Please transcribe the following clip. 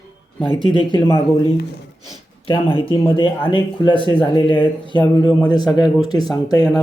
माहिती देखील मागवली. त्या माहितीमध्ये अनेक खुलासे झालेले आहेत. ह्या व्हिडिओमध्ये सगळ्या गोष्टी सांगता येणार.